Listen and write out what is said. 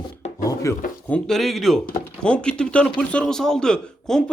Ne yapıyor? Kong nereye gidiyor? Kong gitti, bir tane polis arabası aldı. Kong.